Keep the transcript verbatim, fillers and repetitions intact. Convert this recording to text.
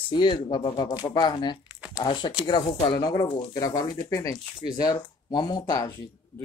Cedo, bababá, bababá, né? Acha que gravou com ela, não gravou. Gravaram independente, fizeram uma montagem.